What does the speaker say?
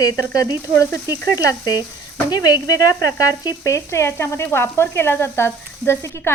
तर कधी थोडंसं तिखट लागते. म्हणजे वेगवेगळ्या प्रकारची पेस्ट याच्यामध्ये वापर केला जातात, जसे की.